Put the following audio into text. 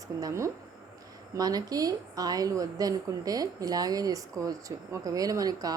చేసుకుందాము. మనకి ఆయిల్ వద్దనుకుంటే ఇలాగే చేసుకోవచ్చు. ఒకవేళ మనకి.